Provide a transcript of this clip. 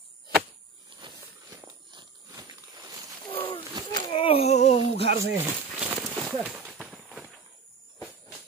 उखार से।